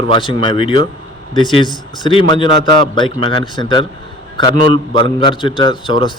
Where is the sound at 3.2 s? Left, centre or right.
Centre.